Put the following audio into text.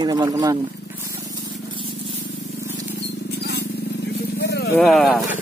Teman-teman. Wah.